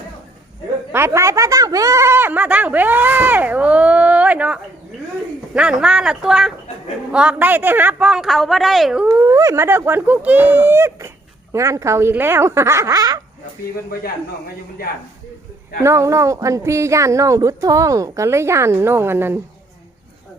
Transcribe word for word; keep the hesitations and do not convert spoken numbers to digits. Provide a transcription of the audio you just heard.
ไปไปไปทางพี่มาทางพี่ โอ้ยเนาะ นั่นมาละตัว ออกได้แต่หาป้องเขาบ่ได้อุ้ยมาเด้อกวนกุ๊กกิ๊กงานเขาอีกแล้ว พี่มันบ่ย่านน้องอายุมันย่าน น้องน้องอันพี่ย่านน้องดุดท้องก็เลยย่านน้องอันนั้น